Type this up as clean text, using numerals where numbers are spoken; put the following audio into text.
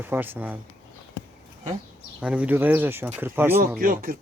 Kırparsın abi. He? Hani videodayız ya şu an, kırparsın oraları. Yok yok.